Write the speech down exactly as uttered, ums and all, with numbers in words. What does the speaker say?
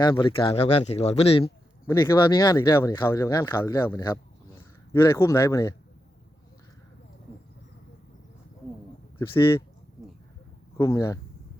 งานบริการครับงานเขกหลอดมื้อนี้มื้อนี้คือว่ามีงานอีกแล้วมื้อนี้เขาเรียกงานข่าวอีกแล้วมื้อนี้ครับ อยู่ในคุ้มไหนมื้อนี้ สิบสี่ คุ้มยัง